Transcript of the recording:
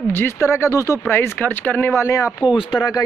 जिस तरह का दोस्तों प्राइस खर्च करने वाले हैं आपको उस तरह का।